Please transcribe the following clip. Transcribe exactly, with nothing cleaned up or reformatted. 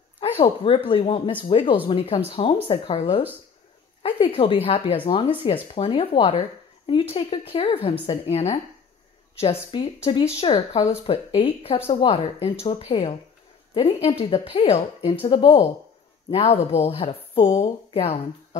I hope Ripley won't miss Wiggles when he comes home, said Carlos. I think he'll be happy as long as he has plenty of water and you take good care of him, said Anna. Just be, to be sure, Carlos put eight cups of water into a pail. Then he emptied the pail into the bowl. Now the bowl had a full gallon of